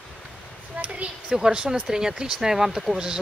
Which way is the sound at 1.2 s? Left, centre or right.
Centre.